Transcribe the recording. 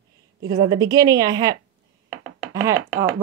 Because at the beginning I had